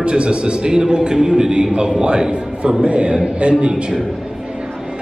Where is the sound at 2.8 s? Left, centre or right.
Right.